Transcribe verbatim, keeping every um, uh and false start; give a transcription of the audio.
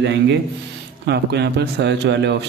जाएंगे, आपको यहाँ पर सर्च वाले ऑप्शन।